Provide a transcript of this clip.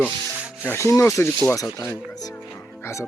제가 흰 옷을 입고 와서 다행인 거지. 가서.